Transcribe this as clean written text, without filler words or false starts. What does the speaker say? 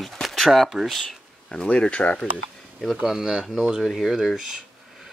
Trappers and the later Trappers is, you look on the nose of it here, there's